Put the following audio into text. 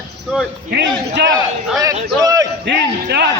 3, 4, 1, 2, 3, 4।